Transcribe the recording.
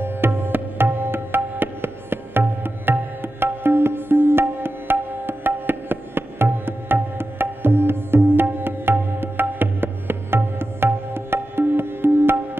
(no speech)